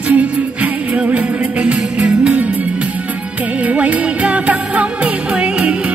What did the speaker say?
还有两个给你，给我一个粉红的回忆。